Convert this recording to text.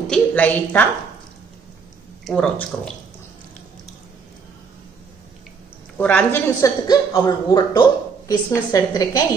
ஊற்றி லைட்டாக ஊற வச்சுக்கிடுவோம். ஒரு 5 நிமிஷத்துக்கு அவள் ஊறட்டும். கிஸ்மிஸ் எடுத்திருக்கேன்.